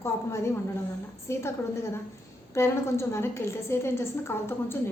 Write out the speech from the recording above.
కోపం అది ఉండడం వల్ల. సీత అక్కడ ఉంది కదా, ప్రేరణ కొంచెం వెనక్కి వెళ్తే సీత ఏం చేస్తుంది? కాలుతో కొంచెం.